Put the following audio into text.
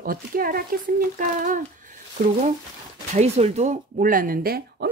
어떻게 알았겠습니까? 그리고 바이솔도 몰랐는데.